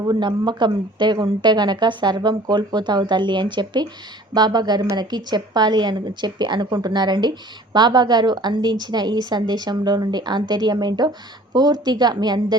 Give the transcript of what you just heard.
నువ్వు నమ్మకం ఉంటే గనక సర్వం కోల్పోతావు తల్లి అని చెప్పి బాబాగారు మనకి చెప్పాలి అని చెప్పి అనుకుంటున్నారండి. బాబాగారు అందించిన ఈ సందేశంలో నుండి ఆంతర్యం ఏంటో పూర్తిగా మీ అందరి.